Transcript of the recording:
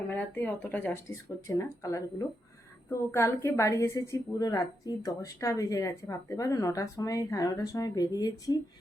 ক্যামেরাতে অতটা জাস্টিস করছে না কালারগুলো। তো কালকে বাড়ি এসেছি পুরো রাত্রি 10টা বেজে গেছে, ভাবতে পারো? 9টার সময়, 9:30টার সময় বেরিয়েছি।